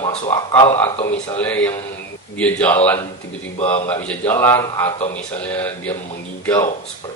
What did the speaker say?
Masuk akal, atau misalnya yang dia jalan tiba-tiba nggak bisa jalan, atau misalnya dia mengigau seperti.